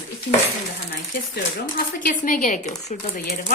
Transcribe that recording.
İkincisini de hemen kesiyorum. Aslında kesmeye gerek yok. Şurada da yeri var.